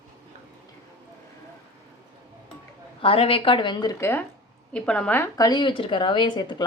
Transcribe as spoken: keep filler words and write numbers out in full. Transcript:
அரை வேக்காடு வெந்திருக்கு. இப்போ நம்ம கழுவி வச்சுருக்க ரவையை சேர்த்துக்கலாம்.